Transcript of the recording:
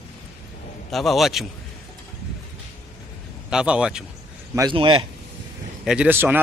Tava ótimo. Tava ótimo. Mas não é. É direcionado.